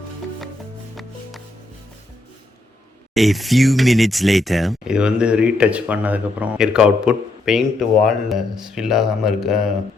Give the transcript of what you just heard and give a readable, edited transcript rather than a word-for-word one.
A few minutes later. இது வந்து retouch பண்ணதுக்கப்புறம் இருக்க அவுட்புட். பெயிண்ட் வாலில் ஸ்பில் ஆகாமல் இருக்க.